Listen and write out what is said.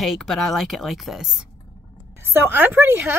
But I like it like this. So I'm pretty happy.